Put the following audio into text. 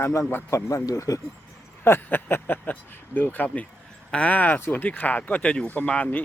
านบ้างพักผ่อนบ้างดู ดูครับนี่ ส่วนที่ขาดก็จะอยู่ประมาณนี้